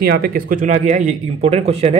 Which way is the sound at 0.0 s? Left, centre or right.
Right.